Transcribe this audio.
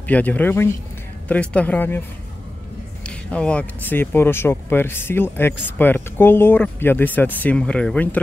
5 гривень 300 грамів. В акції порошок Персіл Експерт Колор 57 гривень.